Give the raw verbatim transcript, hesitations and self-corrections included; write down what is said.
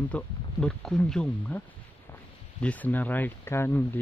Untuk berkunjung, ha? Disenaraikan di.